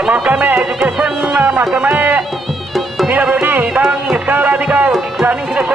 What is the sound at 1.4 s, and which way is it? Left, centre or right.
Music, right.